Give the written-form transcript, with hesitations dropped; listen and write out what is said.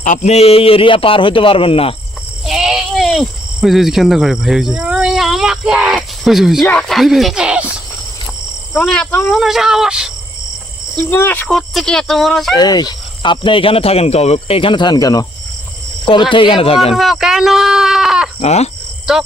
আপনি এই area per হইতে পারবেন না। ওই যে কেন্দ্র করে ভাই, ওই যে। তুই আমাকে ওই যে, ওই যে। ভাই, ভাই। তোর এত বড় সাহস, বাস করতে কি এত বড় সাহস? এই, আপনি এখানে থাকেন কবে? এখানে থাকেন কেন? কবে থেকে এখানে থাকেন? বলবো কেন? হ্যাঁ। তো।